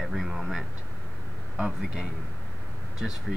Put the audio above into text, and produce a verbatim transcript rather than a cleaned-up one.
Every moment of the game, just for you.